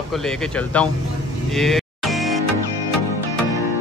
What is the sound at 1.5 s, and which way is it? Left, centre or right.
Music, centre.